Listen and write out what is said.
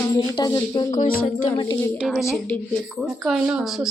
ನೀಟಾಗಿ ಇಡಬೇಕು. ಈ ಸದ್ಯ ಮಟ್ಟಿಗೆ ಇಟ್ಟಿದ್ದೀನಿ. ಶೆಡ್ಡಿಗೆ ಬೇಕು. ಯಾಕೋ ಇನ್ನೂ.